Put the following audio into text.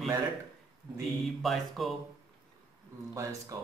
Merit the Bioscope. Bioscope.